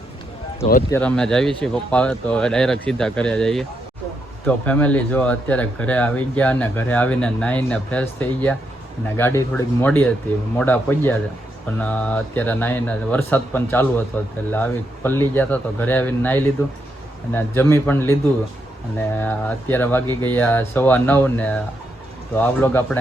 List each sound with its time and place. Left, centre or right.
0.9 s speech: centre